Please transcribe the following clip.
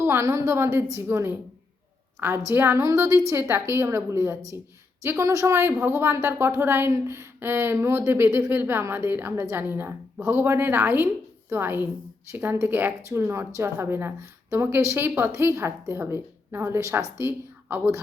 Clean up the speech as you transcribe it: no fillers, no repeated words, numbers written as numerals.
আনন্দ আমাদের জীবনে, আর যে আনন্দ দিচ্ছে তাকেই আমরা ভুলে যাচ্ছি। যে কোনো সময় ভগবান তার কঠোর আইন মধ্যে বেঁধে ফেলবে আমাদের, আমরা জানি না। ভগবানের আইন তো আইন, সেখান থেকে এক চুল নড়চড় হবে না। তোমাকে সেই পথেই হাঁটতে হবে, নাহলে শাস্তি অবধারিত।